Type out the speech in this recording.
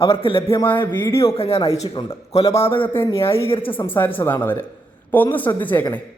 അവർക്ക് ലഭ്യമായ വീഡിയോ ഒക്കെ ഞാൻ അയച്ചിട്ടുണ്ട്. കൊലപാതകത്തെ ന്യായീകരിച്ച് സംസാരിച്ചതാണ് അവർ. അപ്പോൾ ഒന്ന് ശ്രദ്ധിച്ചേക്കണേ.